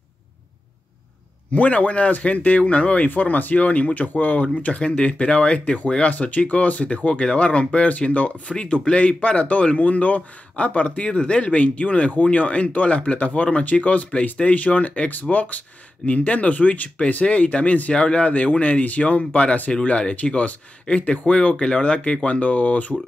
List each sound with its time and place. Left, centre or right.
1.5 s speech: left
3.1 s speech: left